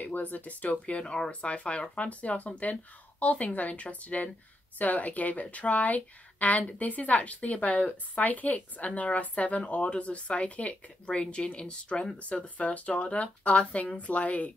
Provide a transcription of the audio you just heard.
It was a dystopian or a sci-fi or a fantasy or something. All things I'm interested in. So I gave it a try. And this is actually about psychics, and there are 7 orders of psychic ranging in strength. So the first order are things like